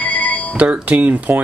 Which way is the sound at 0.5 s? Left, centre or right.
Centre.